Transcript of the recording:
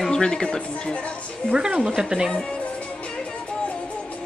He's really good looking too. We're gonna look at the name.